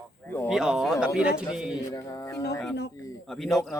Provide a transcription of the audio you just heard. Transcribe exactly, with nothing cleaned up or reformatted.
พี่อ๋อกับพี่รัชนี นะครับ พี่นกพี่นก อ๋อพี่นกเนาะ